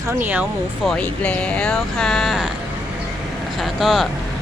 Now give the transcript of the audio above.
ข้าวเหนียวหมูฝอยอีกแล้วค่ะ นะคะก็